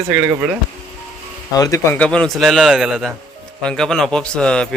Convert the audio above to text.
सगळे कपडे. आवरती पंखा पण उचलायला लागेल आता. पंखा पण आपोआप.